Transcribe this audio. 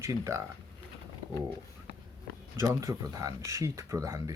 চিন্তা ও যন্ত্রপ্রধান শীত প্রধান।